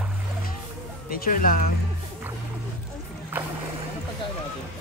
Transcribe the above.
Nature lang. Ano pagkain natin?